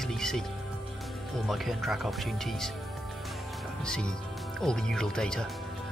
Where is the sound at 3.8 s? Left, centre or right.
Centre.